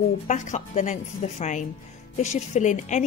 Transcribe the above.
Wall back up the length of the frame. This should fill in any